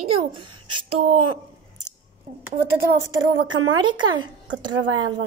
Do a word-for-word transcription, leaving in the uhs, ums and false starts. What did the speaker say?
Видел, что вот этого второго комарика, которого я вам